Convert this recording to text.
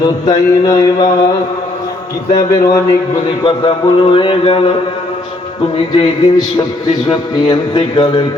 তাই নয় বাবা, কিতাবের অনেকগুলি কথা মনে হয়ে গেল। তুমি যেই দিন সত্যি সত্যি ইন্তেকালের।